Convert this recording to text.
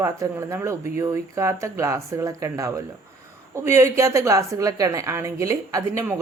പാത്രങ്ങൾ നമ്മൾ ഉപയോഗിക്കാത്ത ഗ്ലാസ്സുകളൊക്കെ ഉണ്ടാവുമല്ലോ. ഉപയോഗിക്കാത്ത ഗ്ലാസ്സുകളൊക്കെ ആണെങ്കിൽ അതിന്റെ മുകളിൽ.